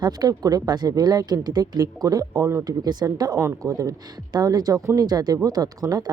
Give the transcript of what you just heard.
Subscribe করে পাশে bell আইকনটিতে click করে অল নোটিফিকেশানটা অন করে দেবেন, তাহলে যখনই যা দেবো তৎক্ষণাৎ।